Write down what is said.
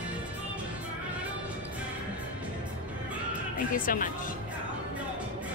Thank you so much.